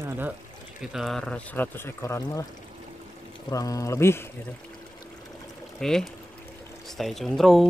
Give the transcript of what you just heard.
Ada sekitar 100 ekoran malah, kurang lebih gitu. Oke, stay tune terus.